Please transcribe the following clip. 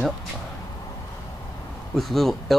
Yep. With a little